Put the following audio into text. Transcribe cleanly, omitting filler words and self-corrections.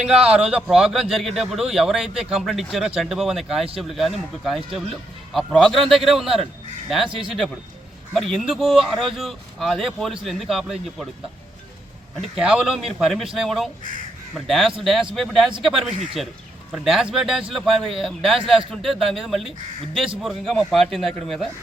ఆ రోజు ఆ ప్రోగ్రాం జరిగేటప్పుడు ఎవరైతే కంప్లైంట్ ఇచ్చారో చంటిబాబు అనే కానిస్టేబుల్ కానీ ముగ్గురు కానిస్టేబుల్ ఆ ప్రోగ్రాం దగ్గరే ఉన్నారండి డ్యాన్స్ చేసేటప్పుడు. మరి ఎందుకు ఆ రోజు అదే పోలీసులు ఎందుకు ఆపలేదని చెప్పి అడుగుతున్నా. అంటే కేవలం మీరు పర్మిషన్ ఇవ్వడం, మరి డ్యాన్స్ బై డ్యాన్స్కే పర్మిషన్ ఇచ్చారు. మరి డ్యాన్స్ బై డ్యాన్స్లో డ్యాన్స్ వేస్తుంటే దాని మీద మళ్ళీ ఉద్దేశపూర్వకంగా మా పార్టీ నాయకుడి మీద.